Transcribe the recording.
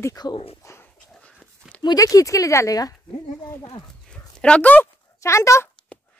देखो मुझे खींच के ले जा लेगा। रघु शांत हो।